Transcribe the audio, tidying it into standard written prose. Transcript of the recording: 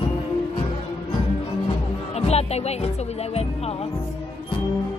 I'm glad they waited till they went past.